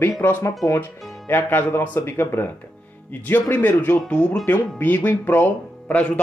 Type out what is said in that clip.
Bem próximo à ponte é a casa da nossa amiga Branca. E dia 1º de outubro tem um bingo em prol para ajudar.